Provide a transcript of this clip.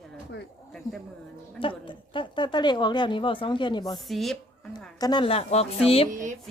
ตั้งแต่มื้อมันโดน แต่เลขออกแล้วนี่เว้าสองเที่ยนี่บ่ 10มันว่า ก็นั่นล่ะออก10